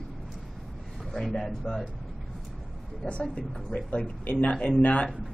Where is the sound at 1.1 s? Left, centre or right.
Centre.